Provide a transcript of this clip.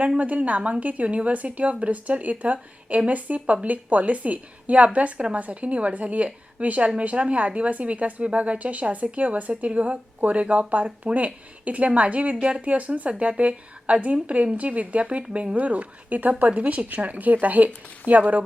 इंग्लंडमधील नामांकित university of Bristol इथं MSc public policy या अभ्यासक्रमासाठी निवड झाली आहे. विशाल मेश्राम हे आदिवासी विकास विभागाच्या शासकीय वसतिगृह कोरेगाव पार्क, पुणे इथले माजी विद्यार्थी असून सध्या ते अझीम प्रेमजी विद्यापीठ, बेंगळुरू इथं पदवी शिक्षण घेत आहे. याबरोबर.